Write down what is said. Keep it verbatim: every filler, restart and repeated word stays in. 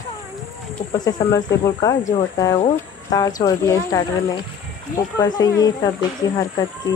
ऊपर से समरसेबुल का जो होता है वो तार छोड़ दिया स्टार्टर में। ऊपर से ये सब देखिए हरकत की।